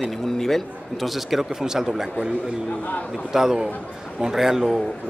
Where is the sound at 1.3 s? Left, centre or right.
Centre.